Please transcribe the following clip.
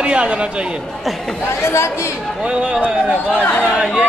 आ जाना चाहिए। ओए होए होए, वाह जी वाह, ये।